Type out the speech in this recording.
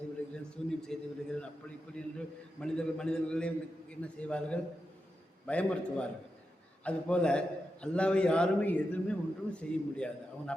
விடுகிறேன், சூன்யம் செய்து விடுகிறேன், அப்படி இப்படி என்று மனிதர்களே என்ன செய்வார்கள்? பயமுறுத்துவார்கள். அதுபோல் அல்லாஹ்வை யாருமே எதுவுமே ஒன்றும் செய்ய முடியாது. அவன்.